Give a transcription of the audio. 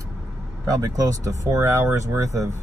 Probably close to 4 hours worth of